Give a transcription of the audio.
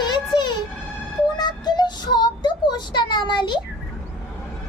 হয়েছে? কোন আক্কেলে শব্দকোষটা নামালি?